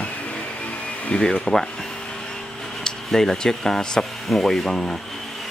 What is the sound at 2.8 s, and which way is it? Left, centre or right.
Speech, centre.